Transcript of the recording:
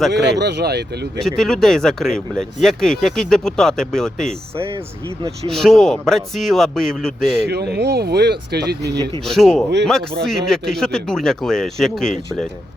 Ви Закрив? ображаєте людей. Чи ти людей закрив, блядь? Яких? Які депутати били? Ти? Все згідно чинного Що? законодавства. Браціла бив людей, блядь. Чому ви, скажіть мені, Який Що? Ви ображаєте Максим який? Що ти людину? дурня клеїш? Чому ви Який, блядь? кричите?